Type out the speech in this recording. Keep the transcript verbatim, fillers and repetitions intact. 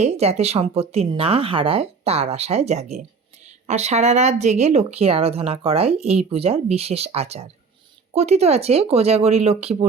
যাতে সম্পত্তি না হারায় তার আশায় জাগে। আর সারা রাত জেগে লক্ষ্মীর আরাধনা করাই এই পূজার বিশেষ আচার। কথিত আছে, কোজাগরী লক্ষ্মী।